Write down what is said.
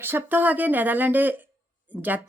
এক সপ্তাহ আগে নেদারল্যান্ডে।